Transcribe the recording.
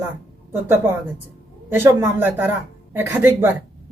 তথ্য পাওয়া গেছে। এসব মামলায় তারা একাধিকবার।